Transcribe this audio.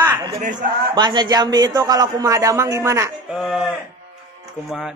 Bahasa Jambi itu kalau kumaha damang gimana? Kumaha.